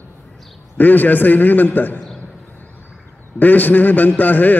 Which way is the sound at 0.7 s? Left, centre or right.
Left.